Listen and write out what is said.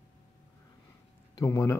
Don't want to